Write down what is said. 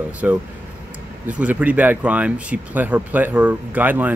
So this was a pretty bad crime. Her guideline.